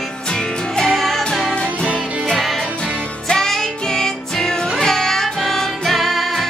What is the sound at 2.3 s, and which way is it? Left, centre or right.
Music, centre.